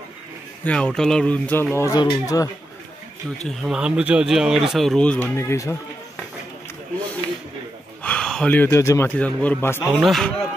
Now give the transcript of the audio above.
यहाँ होटलहरू हुन्छ, लजहरू हुन्छ। यो चाहिँ हाम्रो चाहिँ अझै अगाडि छ, रोज भन्ने केही छ। अलिकति अझै माथि जानु पऱ्यो बास पाउन।